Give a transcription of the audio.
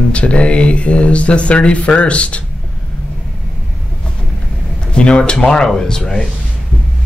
Today is the 31st. You know what tomorrow is, right?